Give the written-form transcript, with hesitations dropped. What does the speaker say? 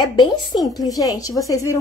É bem simples, gente. Vocês viram